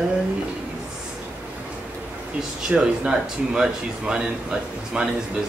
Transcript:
He's chill. He's not too much. He's minding his business.